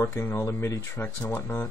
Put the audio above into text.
Working all the MIDI tracks and whatnot.